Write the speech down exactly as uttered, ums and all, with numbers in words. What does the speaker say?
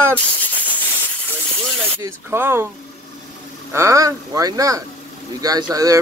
When good like this come, huh? Why not? You guys are there.